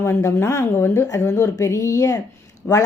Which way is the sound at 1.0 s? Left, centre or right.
Left.